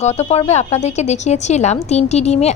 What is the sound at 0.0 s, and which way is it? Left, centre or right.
Speech, left.